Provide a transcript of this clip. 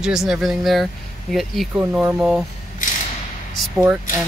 And everything there. You get eco, normal, sport, and